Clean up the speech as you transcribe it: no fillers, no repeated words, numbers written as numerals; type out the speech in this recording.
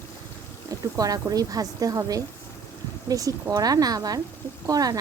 একটু কড়া করেই ভাজতে হবে, বেশি কড়া না, আবার খুব কড়া না।